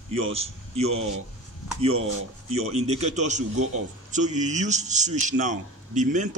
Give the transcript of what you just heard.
Your indicators will go off. So you use switch now. The main